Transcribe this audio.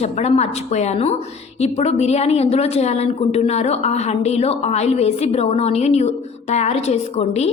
చెప్పడం మర్చిపోయాను. ఇప్పుడు బిర్యానీ ఎందులో చేయాలనుకుంటున్నారో ఆ హండీలో ఆయిల్ వేసి బ్రౌన్ ఆనియన్ తయారు చేసుకోండి.